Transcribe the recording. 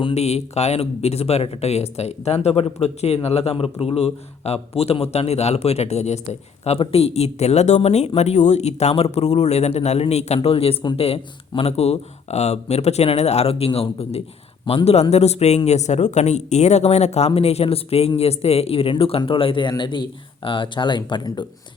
ఉండి కాయను బిరుసుబారేటట్టుగా చేస్తాయి. దాంతోపాటు ఇప్పుడు వచ్చే నల్ల తామర పురుగులు పూత మొత్తాన్ని రాలిపోయేటట్టుగా చేస్తాయి. కాబట్టి ఈ తెల్లదోమని మరియు ఈ తామర పురుగులు లేదంటే నల్లిని కంట్రోల్ చేసుకుంటే మనకు మిరప చేను అనేది ఆరోగ్యంగా ఉంటుంది. మందులు అందరూ స్ప్రేయింగ్ చేస్తారు, కానీ ఏ రకమైన కాంబినేషన్లు స్ప్రేయింగ్ చేస్తే ఇవి రెండు కంట్రోల్ అవుతాయి అనేది చాలా ఇంపార్టెంట్.